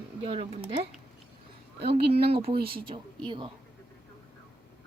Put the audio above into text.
여러분들 여기 있는 거 보이시죠? 이거.